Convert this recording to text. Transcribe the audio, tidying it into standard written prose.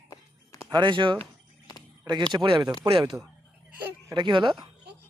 ঘরে এসো। এটা কি হচ্ছে? পড়ে যাবে তো, পড়ে যাবে তো। এটা কি হলো?